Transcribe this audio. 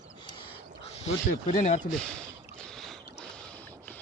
போட்டு பிரியாணி வர சொல்லு.